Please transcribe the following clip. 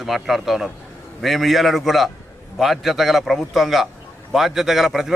మాట్లాడుతూ ఉన్నారు. మేము ఇయ్యాలని కూడా బాధ్యత గల ప్రభుత్వంగా, బాధ్యత గల ప్రతిపక్ష.